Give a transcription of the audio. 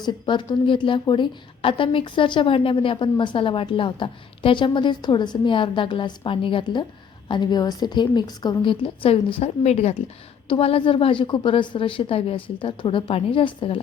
परतून घेतल्या फोडी. आता मिक्सरच्या भांड्यामध्ये आपण मसाला वाटला होता त्याच्यामध्येच थोडंसं मी अर्धा ग्लास पाणी घातलं आणि व्यवस्थित हे मिक्स करून घेतलं. चवीनुसार मीठ घातलं. तुम्हाला जर भाजी खूप रसरशीत हवी असेल तर थोडं पाणी जास्त घाला.